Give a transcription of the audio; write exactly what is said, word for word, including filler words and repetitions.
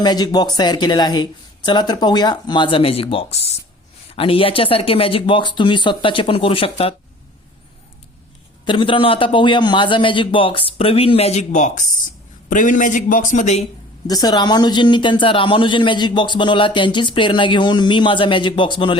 Magic box तयार केलेला आहे. चला तर पाहूया माझा मॅजिक बॉक्स आणि याच्यासारखे मॅजिक बॉक्स तुम्ही स्वतःचे पण करू शकतात. तर मित्रांनो, आता पाहूया माझा magic box, Praveen magic box. Praveen magic बॉक्समध्ये जसं रामानुजननी त्यांचा रामानुजन मॅजिक बॉक्स बनवला, त्यांचीच प्रेरणा घेऊन मी माझा मॅजिक बॉक्स बनवला.